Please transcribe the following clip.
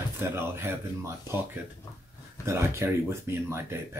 That I'll have in my pocket that I carry with me in my daypack.